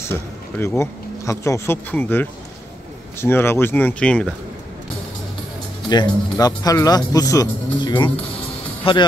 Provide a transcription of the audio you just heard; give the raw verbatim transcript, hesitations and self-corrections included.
그리고 각종 소품들 진열하고 있는 중입니다. 네, 라팔라 부스 지금 화려한.